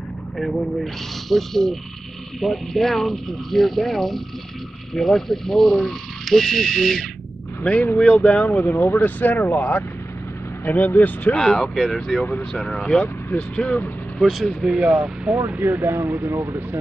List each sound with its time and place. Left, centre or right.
0.4 s speech: centre
7.6 s speech: left
8.5 s speech: left
11.3 s speech: centre
13.4 s speech: left
14.2 s speech: centre
15.7 s speech: right